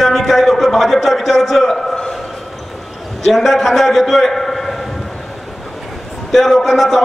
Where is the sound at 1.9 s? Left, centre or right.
Centre.